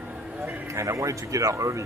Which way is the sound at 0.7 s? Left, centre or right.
Right.